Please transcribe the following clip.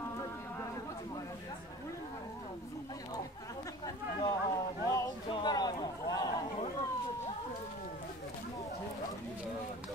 와, 엄청 날아간다.